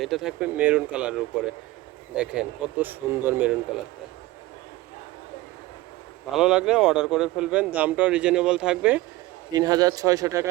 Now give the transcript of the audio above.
এটা থাকবে মেরুন কালারের উপরে, দেখেন কত সুন্দর মেরুন কালারটা। ভালো লাগলে অর্ডার করে ফেলবেন, দামটাও রিজনেবল থাকবে, 3600 টাকা।